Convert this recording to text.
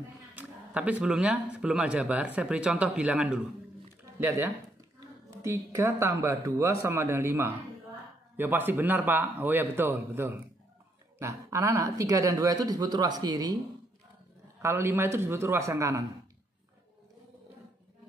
Tapi sebelumnya, sebelum aljabar, saya beri contoh bilangan dulu. Lihat ya. 3 tambah 2 sama dengan 5. Ya pasti benar, Pak. Oh ya betul, betul. Nah, anak-anak, 3 dan 2 itu disebut ruas kiri. Kalau 5 itu disebut ruas yang kanan.